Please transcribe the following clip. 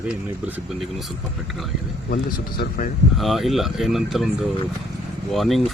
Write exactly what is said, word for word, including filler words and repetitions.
ಇನ್ನು ಇಬ್ಬರು ಸಿಬ್ಬಂದಿಗೂ ಸ್ವಲ್ಪ ಪೆಟ್ಟುಗಳಾಗಿದೆ. ಒಂದೇ ಸುತ್ತು ಸರ್ ಫೈರ್? ಆ, ಇಲ್ಲ, ಏನಂತಾರೆ, ಒಂದು ವಾರ್ನಿಂಗ್.